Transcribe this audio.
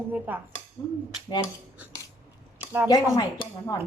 อยู่จ้ะ แม่น แกงหน่อไม้ แกงฮ้อนๆ